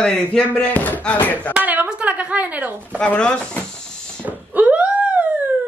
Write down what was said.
De diciembre abierta. Vale, vamos con la caja de enero. Vámonos.